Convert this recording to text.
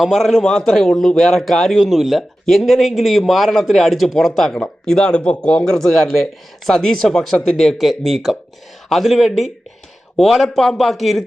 അമറല് മാത്രമേ ഉള്ളൂ, വേറെ കാര്യമൊന്നുമില്ല. എങ്ങനെയെങ്കിലും ഈ മാരണത്തിനെ അടിച്ച് പുറത്താക്കണം. ഇതാണിപ്പോൾ കോൺഗ്രസ്സുകാരിലെ സതീശ പക്ഷത്തിന്റെയൊക്കെ നീക്കം. അതിനുവേണ്ടി ഓലപ്പാമ്പാക്കി.